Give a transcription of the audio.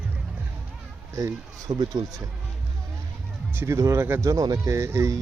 এই ছবি তুলছে। স্মৃতি ধরে রাখার জন্য অনেকে এই।